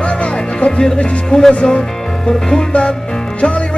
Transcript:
Alright, da kommt hier ein richtig cooler Song von einem coolen Mann, Charlie.